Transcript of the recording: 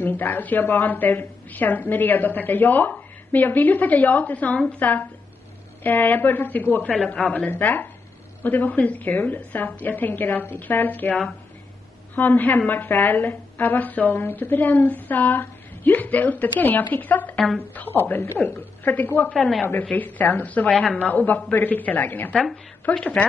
Inte är. Så jag bara har inte känt mig redo att tacka ja. Men jag vill ju tacka ja till sånt, så att jag började faktiskt igår kväll att öva lite. Och det var skitkul. Så att jag tänker att ikväll ska jag ha en hemmakväll, öva sång, typ rensa. Just det, uppdatering. Jag har fixat en taveldugg. För att igår kväll när jag blev frisk sen så var jag hemma och bara började fixa lägenheten. Först och främst.